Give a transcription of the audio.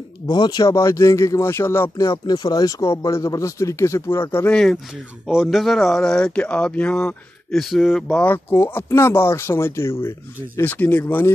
बहुत शाबाश देंगे कि माशाअल्लाह अपने अपने फ़राइज़ को आप बड़े ज़बरदस्त तरीके से पूरा कर रहे हैं और नज़र आ रहा है कि आप यहाँ इस बाग़ को अपना बाग़ समझते हुए इसकी निगरानी।